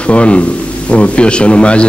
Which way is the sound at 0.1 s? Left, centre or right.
Left.